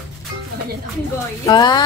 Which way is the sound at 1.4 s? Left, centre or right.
Centre.